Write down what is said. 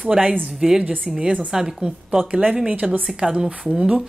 Florais verde assim mesmo, sabe? Com um toque levemente adocicado no fundo.